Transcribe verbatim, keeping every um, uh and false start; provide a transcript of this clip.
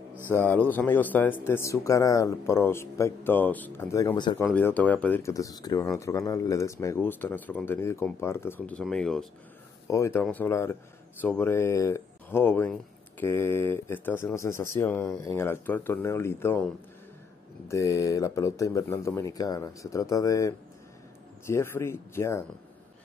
Saludos amigos a este su canal Prospectos. Antes de comenzar con el video te voy a pedir que te suscribas a nuestro canal, le des me gusta a nuestro contenido y compartas con tus amigos. Hoy te vamos a hablar sobre joven que está haciendo sensación en el actual torneo Lidom de la pelota invernal dominicana. Se trata de Jeffrey Young.